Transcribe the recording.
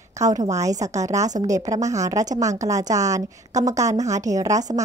เข้าถวายสักการะสมเด็จพระมหารัชมังคลาจารย์ กรรมการมหาเถรสมา